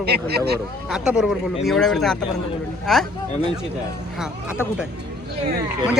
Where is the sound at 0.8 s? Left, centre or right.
Centre.